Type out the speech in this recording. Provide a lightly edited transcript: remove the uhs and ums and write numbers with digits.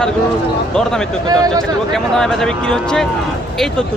গরুর দরদামের তথ্য দেওয়ার চেষ্টা করবো, কেমন দামে বেচা বিক্রি হচ্ছে এই তথ্য।